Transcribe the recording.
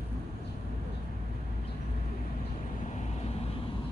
(no speech)